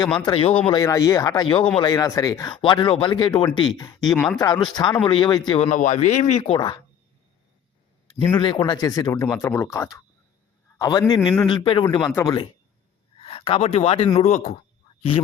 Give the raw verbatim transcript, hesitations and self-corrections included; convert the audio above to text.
మంత్ర యోగములైనా, ఏ హఠ యోగములైనా సరే, వాటిలో పలికేటువంటి ఈ మంత్ర అనుష్ఠానములు ఏవైతే ఉన్నావో అవేవీ కూడా నిన్ను లేకుండా చేసేటువంటి మంత్రములు కాదు. అవన్నీ నిన్ను నిలిపేటువంటి మంత్రములే. కాబట్టి వాటిని నుడువకు. ఈ.